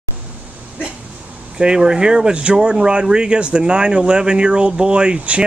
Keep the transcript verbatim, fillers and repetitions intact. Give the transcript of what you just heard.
Okay, we're here with Jordan Rodriguez, the nine to eleven year old boy champion.